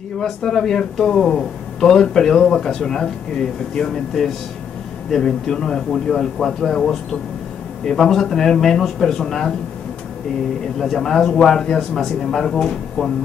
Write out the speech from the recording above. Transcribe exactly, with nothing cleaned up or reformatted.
Sí, va a estar abierto todo el periodo vacacional, que efectivamente es del veintiuno de julio al cuatro de agosto. Eh, vamos a tener menos personal eh, en las llamadas guardias, más sin embargo con